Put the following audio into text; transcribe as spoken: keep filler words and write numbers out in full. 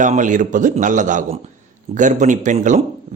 இருப்பது நல்லதாகும். கர்ப்பிணி பெண்களும்.